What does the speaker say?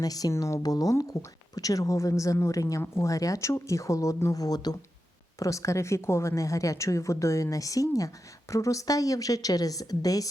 Насінну оболонку почерговим зануренням у гарячу і холодну воду. Проскарифіковане гарячою водою насіння проростає вже через 10.